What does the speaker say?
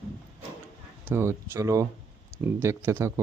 তো চলো দেখতে থাকো।